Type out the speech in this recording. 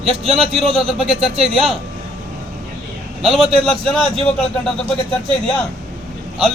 ಎಷ್ಟು ಜನ ತೀರೋದು, ಅದ್ರ ಬಗ್ಗೆ ಚರ್ಚೆ ಇದೆಯಾ? 45 ಲಕ್ಷ ಜನ ಜೀವ ಕಳ್ಕೊಂಡ್ರೆ ಅದ್ರ ಬಗ್ಗೆ ಚರ್ಚೆ ಇದೆಯಾ?